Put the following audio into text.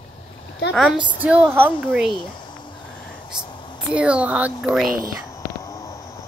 I'm still hungry. Still hungry.